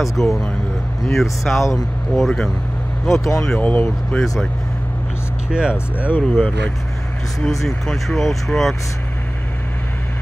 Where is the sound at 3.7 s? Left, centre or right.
Centre.